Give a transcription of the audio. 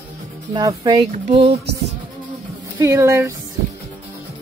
No fake boobs, fillers.